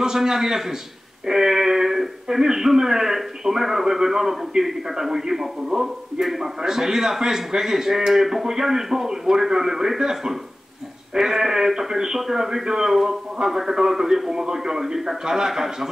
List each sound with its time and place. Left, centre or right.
0.0 s a man's voice: centre
1.2 s a sound: centre
2.2 s a man's voice: centre
6.2 s a man's voice: centre
6.6 s a man's voice: centre